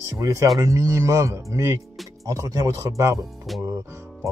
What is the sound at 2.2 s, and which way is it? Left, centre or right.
Speech, right.